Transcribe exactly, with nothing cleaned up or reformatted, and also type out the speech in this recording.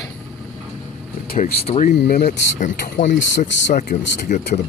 It takes three minutes and twenty-six seconds to get to the